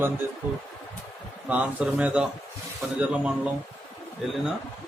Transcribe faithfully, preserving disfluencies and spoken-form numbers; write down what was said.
అందిస్తూ ట్రాన్స్ఫర్ మీద కొణిజర్ల మండలం వెళ్ళిన.